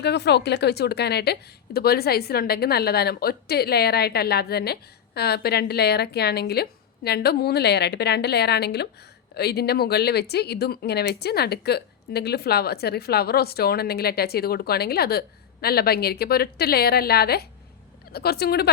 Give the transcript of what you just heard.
ഫ്രോക്കിലൊക്കെ വെച്ച് കൊടുക്കാനായിട്ട് ഇതുപോലെ സൈസിലുണ്ടെങ്കിൽ നല്ലതാണ്. ഒറ്റ ലെയറായിട്ടല്ലാതെ തന്നെ ഇപ്പോൾ രണ്ട് ലെയറൊക്കെ ആണെങ്കിലും രണ്ടോ മൂന്ന് ലെയറായിട്ട്, ഇപ്പോൾ രണ്ട് ലെയർ ആണെങ്കിലും ഇതിന്റെ മുകളിൽ വെച്ച് ഇതും ഇങ്ങനെ വെച്ച് നടുക്ക് എന്തെങ്കിലും ഫ്ലവർ, ചെറിയ ഫ്ലവറോ സ്റ്റോൺ എന്തെങ്കിലും അറ്റാച്ച് ചെയ്ത് കൊടുക്കുകയാണെങ്കിൽ അത് നല്ല ഭംഗിയായിരിക്കും. ഇപ്പോൾ ഒരൊറ്റ ലെയർ അല്ലാതെ കുറച്ചും കൂടി.